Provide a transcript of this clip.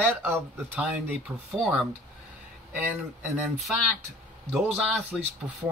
Of the time they performed. And in fact, those athletes performed.